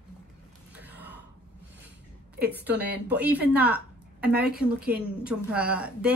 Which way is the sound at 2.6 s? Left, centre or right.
Centre.